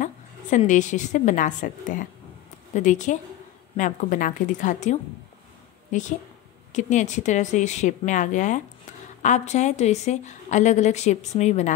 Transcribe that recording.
संदेश इससे बना सकते हैं। तो देखिए मैं आपको बना के दिखाती हूँ। देखिए कितनी अच्छी तरह से इस शेप में आ गया है। आप चाहें तो इसे अलग अलग शेप्स में भी बना।